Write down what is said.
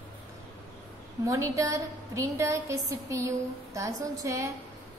Monitor, printer કે CPU? તો આ શું છે?